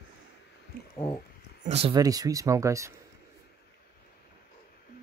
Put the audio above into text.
Oh, that's a very sweet smell, guys.